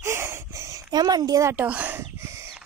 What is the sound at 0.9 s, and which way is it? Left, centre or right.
Speech, right.